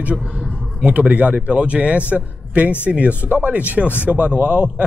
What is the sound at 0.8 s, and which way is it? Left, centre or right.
Speech, right.